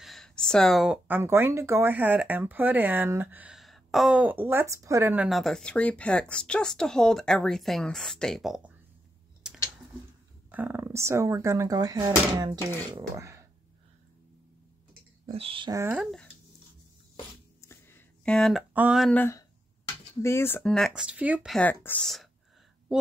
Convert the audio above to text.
So I'm going to go ahead and put in, oh, let's put in another 3 picks just to hold everything stable. So we're going to go ahead and do the shed. And on these next few picks, we'll